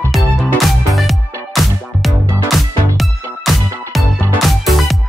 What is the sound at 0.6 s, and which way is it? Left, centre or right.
Music, centre.